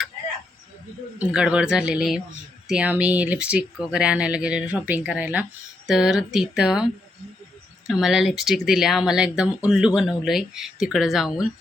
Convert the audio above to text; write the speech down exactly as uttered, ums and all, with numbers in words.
गडबड झालेली आहे. ती आम्ही लिपस्टिक वगैरे आणायला गेलेलो शॉपिंग करायला, तर तिथं आम्हाला लिपस्टिक दिल्या, आम्हाला एकदम उल्लू बनवलं आहे तिकडं जाऊन.